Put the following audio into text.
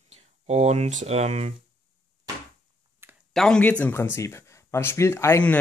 Und darum geht's im Prinzip. Man spielt eigene